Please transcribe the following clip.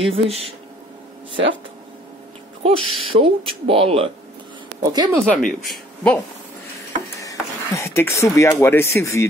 Níveis, certo? Ficou show de bola. Ok, meus amigos? Bom, tem que subir agora esse vídeo.